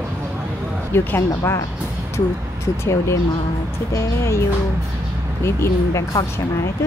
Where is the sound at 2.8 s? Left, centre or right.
Left.